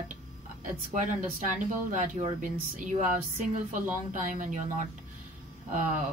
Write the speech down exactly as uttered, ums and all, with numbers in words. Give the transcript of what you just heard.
It's quite understandable that you are been you are single for a long time and you're not uh,